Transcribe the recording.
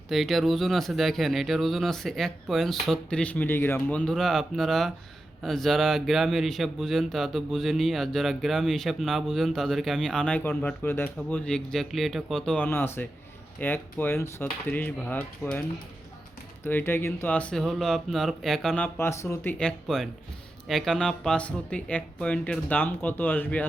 তো এটার ওজন আছে, দেখেন এটার ওজন আছে 1.36 মিলিগ্রাম। বন্ধুরা, আপনারা যারা গ্রামের হিসাব বুঝেন তারা তো বুঝেনি, আর যারা গ্রামের হিসাব না বুঝেন তাদেরকে আমি আনায় কনভার্ট করে দেখাবো যে এক্স্যাক্টলি এটা কত আনা আছে। 1.36 ভাগ পয়েন্ট, তো এটা কিন্তু আছে হলো আপনার 1 আনা 5 রতি 1 পয়েন্ট। 1 আনা 5 রতি 1 পয়েন্টের দাম কত আসবে?